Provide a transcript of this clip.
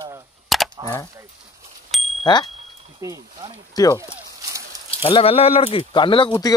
കിട്ടിയോ? മെല്ലെ മെല്ലെ മെല്ലെ എടുക്ക്, കണ്ണിലൊക്കെ കുത്തി.